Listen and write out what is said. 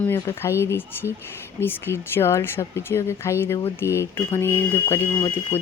আমি ওকে খাইয়ে দিচ্ছি, বিস্কিট, জল সব কিছুই ওকে খাইয়ে দেবো। দিয়ে একটুখানি ধূপকাঠি মোমবাতি।